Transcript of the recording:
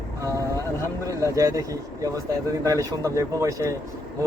আলহামদুলিল্লাহ, যাই দেখি কি অবস্থা। এতদিন তাহলে শুনতাম যে প্রবাসে।